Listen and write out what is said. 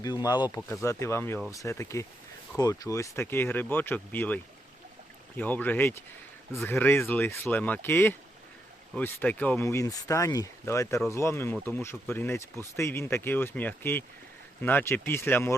Мало показати вам його все-таки хочу. Ось такий грибочок білий. Його вже геть згризли слимаки. Ось в такому він стані. Давайте розломимо, тому що корінець пустий, він такий ось м'який, наче після морозу.